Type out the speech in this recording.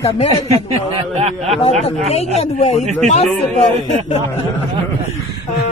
American way, but the Kenyan way, it's possible.